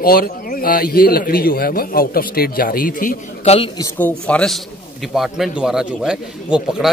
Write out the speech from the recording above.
और ये लकड़ी जो है वो out of state जा रही थी। कल इसको फॉरेस्ट डिपार्टमेंट द्वारा जो है वो पकड़ा।